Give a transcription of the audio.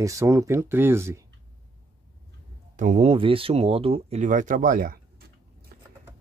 Tensão no pino 13. Então vamos ver se o módulo ele vai trabalhar.